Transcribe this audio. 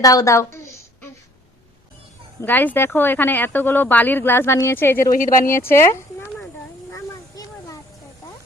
দাও দাও। গাইস দেখো, এখানে এতগুলো বালির গ্লাস বানিয়েছে, এই যে রোহিত বানিয়েছে। মামা কি বানাচ্ছে?